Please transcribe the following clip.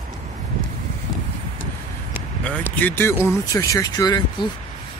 Gedək onu çəkək görək bu.